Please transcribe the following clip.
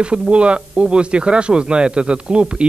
Футбола области хорошо знают этот клуб и